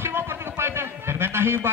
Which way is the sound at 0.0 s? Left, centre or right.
Right.